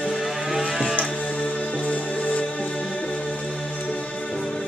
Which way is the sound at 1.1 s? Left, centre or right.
Centre.